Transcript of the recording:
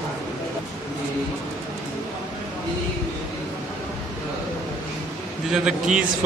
These are the keys.